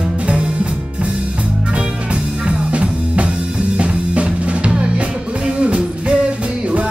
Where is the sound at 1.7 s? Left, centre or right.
Right.